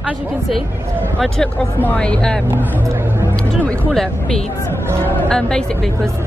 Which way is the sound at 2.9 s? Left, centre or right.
Right.